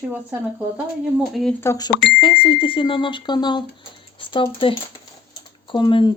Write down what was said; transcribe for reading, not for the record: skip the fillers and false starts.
Оце накладаємо. І так що підписуйтеся на наш канал, ставте коментарі.